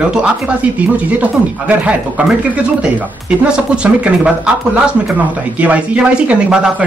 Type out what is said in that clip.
तो आपके पास ये तीनों चीजें तो होंगी, अगर है तो कमेंट करके जरूर बताइएगा। इतना सब कुछ सबमिट करने के बाद आपको लास्ट में करना होता है केवाईसी। केवाईसी करने के बाद आपका